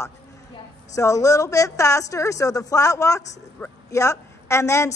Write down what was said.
So a little bit faster. So the flat walks, yep. And then